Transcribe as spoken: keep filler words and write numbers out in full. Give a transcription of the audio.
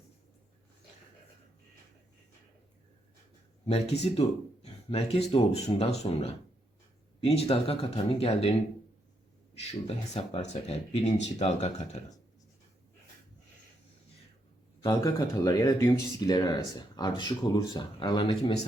Merkezi do merkez doğrusundan sonra birinci dalga katarının geldiğini şurada hesaplarsak eğer birinci dalga katarı. Dalga katarları ya da düğüm çizgileri arası ardışık olursa aralarındaki mesafe